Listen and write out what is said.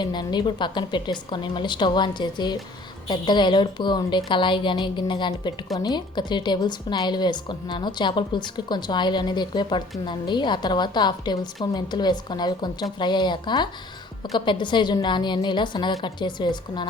అయిపోయిందండి. ఇప్పుడు పక్కన పెట్టేసుకొని మళ్ళీ స్టవ్ ఆన్ చేసి పెద్దగా ఎలడుపుగా ఉండే కళాయి కానీ గిన్నె కానీ పెట్టుకొని ఒక 3 table spoon oil వేసుకుంటున్నాను. చేపల పులుసుకి కొంచెం ఆయిల్ అనేది ఎక్కువే పడుతుందండి. ఆ తర్వాత half table spoon మెంతులు వేసుకొని అవి కొంచెం ఫ్రై అయ్యాక ఒక పెద్ద సైజు ఉన్న ఆనియన్ని ఇలా సన్నగా కట్ చేసి వేసుకున్నాను.